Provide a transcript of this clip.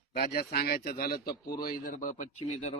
राज्यात सांगायचं झालं तर पूर्व विदर्भ, पश्चिम विदर्भ.